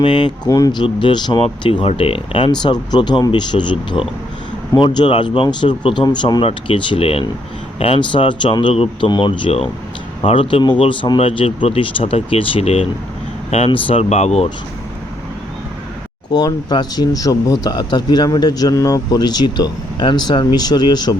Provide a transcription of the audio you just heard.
কোন যুদ্ধের সমাপ্তি ঘটে? অ্যান্সার প্রথম বিশ্বযুদ্ধ। মৌর্য রাজবংশের প্রথম সম্রাট কে ছিলেন? অ্যান্সার চন্দ্রগুপ্ত মৌর্য। ভারতে মুঘল সাম্রাজ্যের প্রতিষ্ঠাতা কে ছিলেন? অ্যান্সার বাবর। কোন প্রাচীন সভ্যতা তার পিরামিডের জন্য পরিচিত? অ্যান্সার মিশরীয় সভ্যতা।